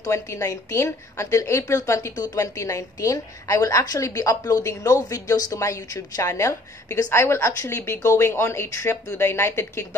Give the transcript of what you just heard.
2019 until April 22, 2019, I will actually be uploading no videos to my YouTube channel because I will actually be going on a trip to the United Kingdom.